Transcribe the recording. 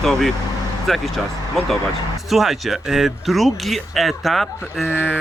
Za jakiś czas montować. Słuchajcie, drugi etap.